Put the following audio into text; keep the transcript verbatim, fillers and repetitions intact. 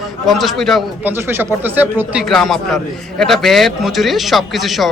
পঞ্চাশ পয়সা পঞ্চাশ পয়সা পড়তেছে প্রতি গ্রাম আপনার। এটা ব্যাট, মজুরি সব কিছু সহ।